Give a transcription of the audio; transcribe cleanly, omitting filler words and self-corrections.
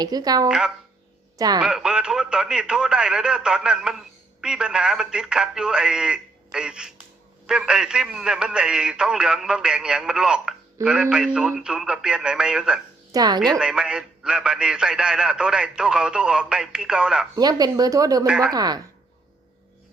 คือเก่า ครับ จ้า เบอร์โทรตอนนี้โทรได้เลยเด้อตอนนั้นมันมีปัญหามันติดขัดอยู่ไอ้เป็นไอ้ซิมเนี่ยมันไอ้ทองเหลืองทองแดงอย่างมันลอก ก็เลยไปศูนย์ศูนย์ก็เปลี่ยนไหนไม่ว่าซั่น จ้ายัง เปลี่ยนไหนไม่แล้วบัดนี้ใส่ได้แล้วโทรได้โทรเข้าโทรออกได้คือเก่าแล้ว ยังเป็นเบอร์โทรเดิมแม่นบ่ค่ะ